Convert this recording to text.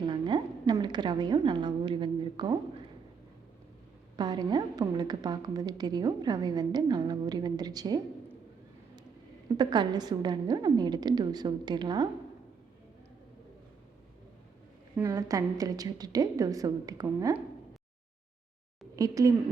நம்மளுக்கு ரவையும் நல்லா ஊறி வந்திருக்கும். பாருங்கள், இப்போ உங்களுக்கு பார்க்கும்போது தெரியும் ரவை வந்து நல்லா ஊறி வந்துருச்சு. இப்போ கல் சூடானதும் நம்ம எடுத்து தோசை ஊற்றிடலாம். நல்லா தண்ணி தெளித்து விட்டுட்டு தோசை ஊற்றிக்கோங்க. இட்லி.